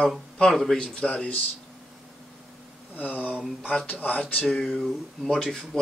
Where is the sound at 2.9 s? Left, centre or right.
Left.